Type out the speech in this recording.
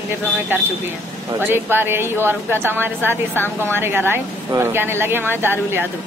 में कर चुके हैं। और एक बार यही और हुआ था हमारे साथ, ये शाम को हमारे घर आए और कहने लगे हमारे दारू ले आ दो।